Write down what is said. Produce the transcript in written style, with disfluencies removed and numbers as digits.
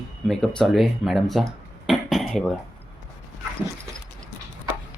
Makeup चालू आहे मॅडमचा. हे बघा.